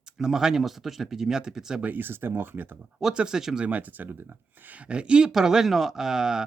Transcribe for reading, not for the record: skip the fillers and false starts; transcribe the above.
Намаганням остаточно підім'яти під себе і систему Ахметова. Оце все, чим займається ця людина. І паралельно.